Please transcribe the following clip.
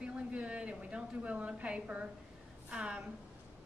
Feeling good and we don't do well on a paper.